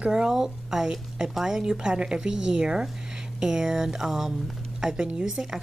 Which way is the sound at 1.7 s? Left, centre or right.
Right.